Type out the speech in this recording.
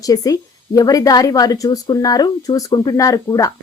చేసి ఎవరి దారి వారు చూసుకున్నారు, చూసుకుంటున్నారు కూడా.